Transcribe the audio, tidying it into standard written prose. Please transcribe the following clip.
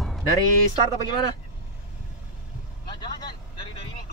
Dari start apa gimana? Nggak, jangan, jangan. Dari ini.